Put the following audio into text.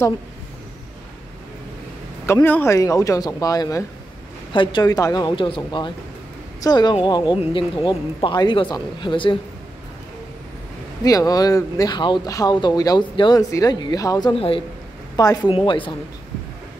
心。咁樣係偶像崇拜係咪？係最大嘅偶像崇拜。真係㗎！我話我唔認同，我唔拜呢個神，係咪先？啲人話你孝道有陣時咧，愚孝真係拜父母為神。